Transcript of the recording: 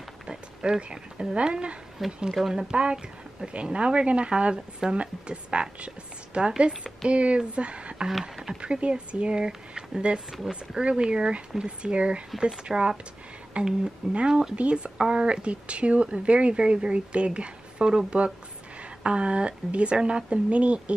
But okay, and then we can go in the back. Okay, now we're gonna have some Dsptch stuff. This is a previous year. This was earlier this year. This dropped. And now these are the two very, very, very big photo books. These are not the mini